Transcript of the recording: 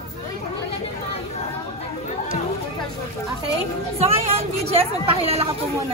Okay? So ngayon, BGS, magpakilala ka po muna.